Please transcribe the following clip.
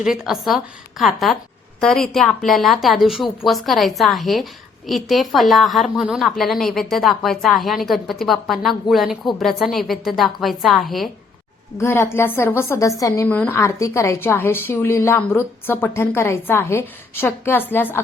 असं खातात. तर इथे आपल्याला त्या दिवशी उपवास करायचा आहे. इथे फलाहार म्हणून आपल्याला नैवेद्य दाखवायचा आहे आणि गणपती बाप्पांना गुळ आणि खोबऱ्याचा नैवेद्य दाखवायचा आहे. घरातल्या सर्व सदस्यांनी मिळून आरती करायची आहे. शिवलीला अमृतचं पठण करायचं आहे. शक्य असल्यास.